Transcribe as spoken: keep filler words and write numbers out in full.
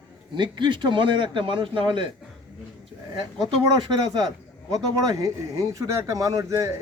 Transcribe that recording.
নিকৃষ্ট মনের একটা মানুষ না হলে কত বড় স্বৈরাচার, কত বড় হিংসুটে একটা মানুষ যে।